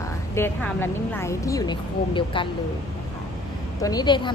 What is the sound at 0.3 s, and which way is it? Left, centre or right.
A woman's voice, centre.